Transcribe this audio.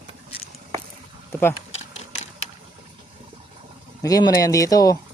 Ito pa. Lagay mo na yan dito.